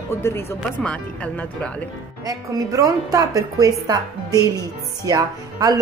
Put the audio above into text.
O del riso basmati al naturale. Eccomi pronta per questa delizia.